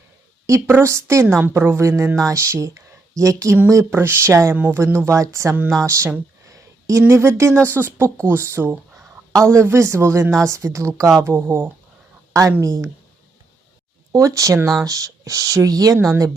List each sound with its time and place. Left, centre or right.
0.4 s a woman's voice: right
3.8 s a woman's voice: right
7.1 s a woman's voice: right
11.3 s speech: right
12.3 s a woman's voice: right
14.1 s a woman's voice: right